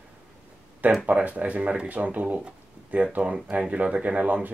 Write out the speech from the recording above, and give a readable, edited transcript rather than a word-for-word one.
Temppareista esimerkiksi on tullut tietoon henkilöitä, kenellä on.